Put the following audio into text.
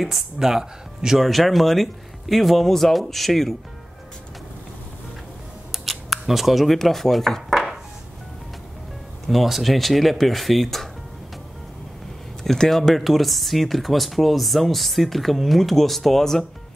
Da Giorgio Armani e vamos ao cheiro. Nossa, quase joguei pra fora aqui. Nossa, gente, ele é perfeito. Ele tem uma abertura cítrica, uma explosão cítrica muito gostosa.